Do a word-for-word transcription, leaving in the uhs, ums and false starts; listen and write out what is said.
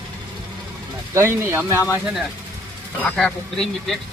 દહીં નહીં, અમે આમાં છે ને આખે આખું ક્રીમી ટેક્સચર.